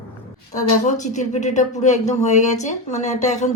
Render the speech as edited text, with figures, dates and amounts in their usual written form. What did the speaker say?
তা দেখো চিতই পিঠেটা পুরো একদম হয়ে গেছে, মানে এটা এখন।